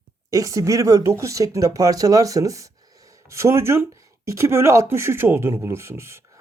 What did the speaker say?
eksi 1 bölü 9 şeklinde parçalarsanız sonucun 2 bölü 63 olduğunu bulursunuz.